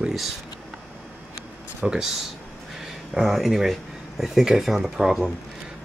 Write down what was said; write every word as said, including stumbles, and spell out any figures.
Please. Focus. Uh, anyway, I think I found the problem.